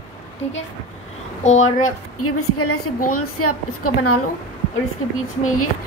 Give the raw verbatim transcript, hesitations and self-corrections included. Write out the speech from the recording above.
ठीक है। और ये बेसिकली ऐसे गोल से आप इसका बना लो और इसके बीच में ये।